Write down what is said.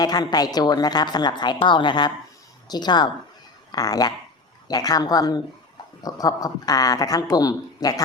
ให้ท่านไปจูนนะครับสำหรับสายเป้านะครับ ที่ชอบ อยากทำความ อยากทำกลุ่มอยากท